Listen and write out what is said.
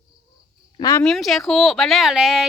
มามิมเชคุไปแล้วแหละ